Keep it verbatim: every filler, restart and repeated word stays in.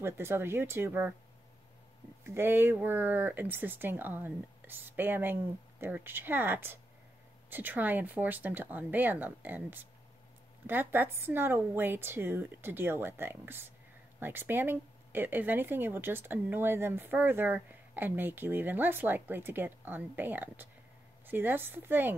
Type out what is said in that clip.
With this other YouTuber, they were insisting on spamming their chat to try and force them to unban them, and that that's not a way to, to deal with things. Like, spamming, if anything, it will just annoy them further and make you even less likely to get unbanned. See, that's the thing.